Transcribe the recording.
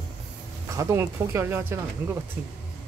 가동을 포기하려 하진 않는 것 같은데.